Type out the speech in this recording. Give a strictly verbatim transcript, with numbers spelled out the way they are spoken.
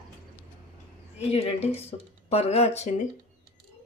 ఇది చూడండి, సూపర్గా వచ్చింది.